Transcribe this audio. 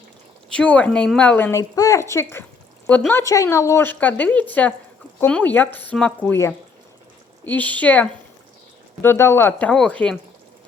Чорний мелений перчик, 1 чайна ложка, дивіться, кому як смакує. І ще додала трохи.